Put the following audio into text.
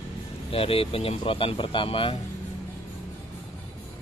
Dari penyemprotan pertama.